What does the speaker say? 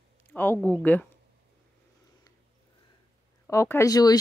Ó o Guga. Ó o caju,